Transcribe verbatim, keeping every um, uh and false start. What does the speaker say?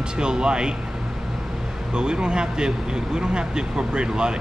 Till light, but we don't have to we don't have to incorporate a lot of